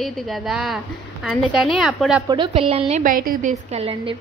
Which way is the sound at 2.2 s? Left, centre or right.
Right.